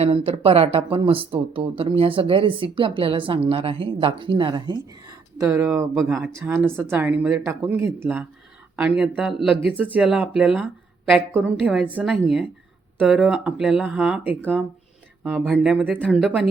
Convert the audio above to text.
त्यानंतर पराठा पण मस्त होतो. तर मी ह्या सगळ्या रेसिपी आपल्याला सांगणार आहे, दाखविणार आहे. तर बघा, छान असं चाळणीमध्ये टाकून घेतला आणि आता लगेचच याला आपल्याला पॅक करून ठेवायचं नाही आहे. तर आपल्याला हा एका भांड्यामध्ये थंड पाणी.